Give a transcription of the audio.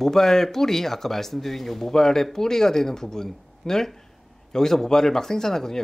모발 뿌리, 아까 말씀드린 요 모발의 뿌리가 되는 부분을 여기서 모발을 막 생산하거든요.